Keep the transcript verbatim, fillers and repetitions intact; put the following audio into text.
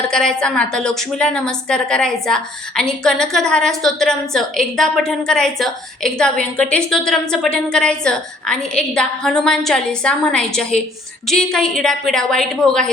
करायचा, माता लक्ष्मीला नमस्कार करायचा आणि कनकधारा स्तोत्रमचं एकदा पठण करायचं, एकदा व्यंकटेश स्तोत्रमचं पठण करायचं आणि एकदा हनुमान चालिसा म्हणायचे आहे. जे काही इडापिडा वाईट भोग आहे.